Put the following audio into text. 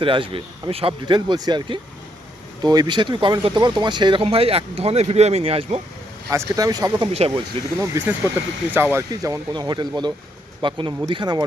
আসবে। আমি সব ডিটেলস বলছি আর কি। তো এই বিষয়ে তুমি কমেন্ট করতে পারো, তোমার সেই রকম ভাই এক ধরনের ভিডিও আমি নিয়ে আসবো। আজকেটা আমি সব রকম বিষয় বলছি। যদি কোনো বিজনেস করতে তুমি চাও আর কি, যেমন কোনো হোটেল বলো বা কোনো মুদিখানা বলো।